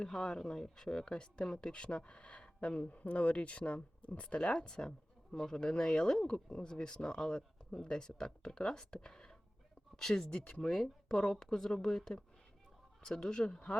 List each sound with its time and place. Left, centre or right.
0.0 s speech: centre
13.0 s speech: left